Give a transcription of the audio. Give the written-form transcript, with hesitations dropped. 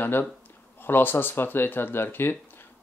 Xulosa sifatida aytadilarki,